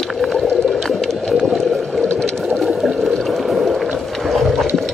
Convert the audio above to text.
(no speech)